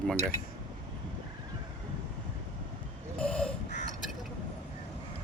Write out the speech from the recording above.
ஆமாங்க.